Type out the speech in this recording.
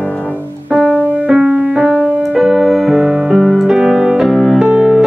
(no speech)